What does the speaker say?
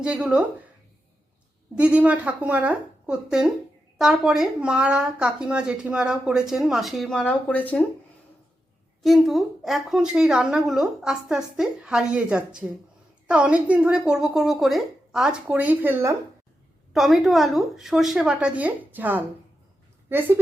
যেগুলো দিদিমা ঠাকুমারা করতেন, তারপরে মারা, কাকিমা, জেঠিমারাও করেছেন, মাসিমারাও করেছেন, কিন্তু এখন সেই রান্নাগুলো আস্তে আস্তে হারিয়ে যাচ্ছে। তা অনেক দিন ধরে করব করব করে আজ করেই ফেললাম টমেটো আলু সর্ষে বাটা দিয়ে ঝাল। রেসিপি।